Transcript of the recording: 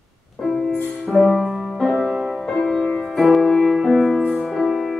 (no speech)